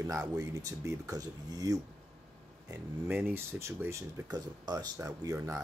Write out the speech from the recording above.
Not where you need to be because of you. In many situations because of us that we are not.